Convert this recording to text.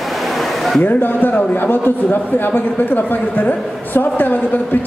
ಎರಡು ಅವತಾರ ಅವ್ರು ಯಾವತ್ತೂ ರಫ್ ಯಾವಾಗಿರ್ಬೇಕು ರಫ್ ಆಗಿರ್ತಾರೆ, ಸಾಫ್ಟ್ ಯಾವಾಗಿರ್ಬೇಕು. ಪಿಚ್.